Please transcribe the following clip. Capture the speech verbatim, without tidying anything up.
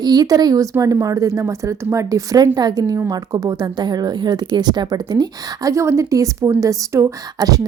ಈ ಥರ ಯೂಸ್ ಮಾಡಿ ಮಾಡೋದ್ರಿಂದ ಮಸಾಲೆ ತುಂಬ ಡಿಫ್ರೆಂಟಾಗಿ ನೀವು ಮಾಡ್ಕೋಬೋದು ಅಂತ ಹೇಳೋ ಹೇಳೋದಕ್ಕೆ ಇಷ್ಟಪಡ್ತೀನಿ. ಹಾಗೆ ಒಂದು ಟೀ ಸ್ಪೂನ್ದಷ್ಟು ಅರಿಶಿನ.